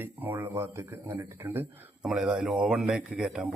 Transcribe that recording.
മുകളിലെ ഭാഗത്തേക്ക് അങ്ങനെ ഇട്ടിട്ടുണ്ട്. നമ്മൾ ഏതായാലും ഓവണിലേക്ക് കയറ്റാൻ.